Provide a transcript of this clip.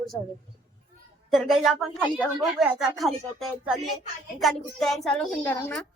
तर गाईज, आपण खाली जाऊन बघूया आता खाली काय तयारी चालू आहे. आणि खाली खूप तयारी चालू असेल कारण ना.